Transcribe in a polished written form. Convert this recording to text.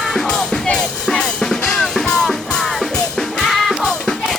6 7 8 1 2 3 4 5 6 7.